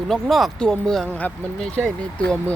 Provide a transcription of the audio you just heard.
นอกๆตัวเมืองครับ มันไม่ใช่ในตัวเมือง